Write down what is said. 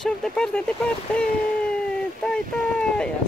Departe, departe! Tai, tai!